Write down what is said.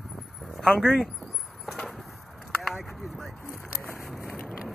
Hungry? Yeah, I could use my tea.